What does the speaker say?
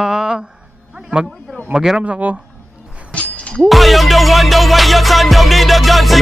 Magiram sa ko. I am the one, the way your son don't need a gun.